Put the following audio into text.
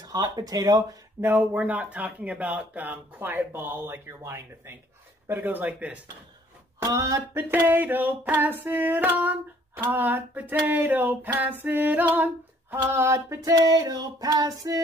Hot potato. No, we're not talking about quiet ball like you're wanting to think. But it goes like this. Hot potato, pass it on. Hot potato, pass it on. Hot potato, pass it.